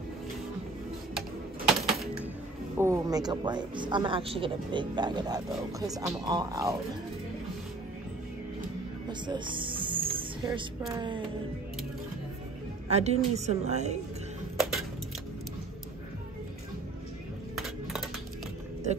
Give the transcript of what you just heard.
Ooh, makeup wipes. I'm gonna actually get a big bag of that though, because I'm all out. What's this? Hairspray. I do need some, like, the